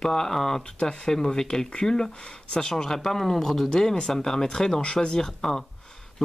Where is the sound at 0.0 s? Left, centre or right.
Centre.